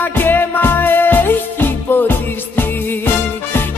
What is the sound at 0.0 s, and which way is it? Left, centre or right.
Music, left.